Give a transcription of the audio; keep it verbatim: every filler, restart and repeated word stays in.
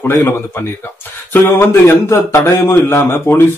கொலைகளை வந்து பண்ணியிருக்கான். சோ இவன் வந்து எந்த தடயமும் இல்லாம போலீஸ்.